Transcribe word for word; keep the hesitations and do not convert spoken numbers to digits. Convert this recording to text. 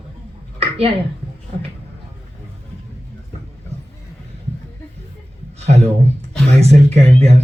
Yeah yeah okay. Hello, myself Candy. I'm.